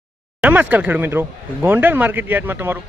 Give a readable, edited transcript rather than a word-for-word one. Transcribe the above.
નમસ્કાર ખેડૂત મિત્રો, ગોંડલ માર્કેટ યાર્ડમાં તમારું